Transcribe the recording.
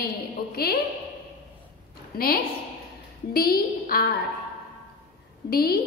Okay. Next, D R. D.